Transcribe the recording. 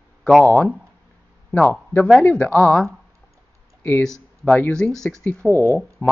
Gone. Now, the value of the R is by using 64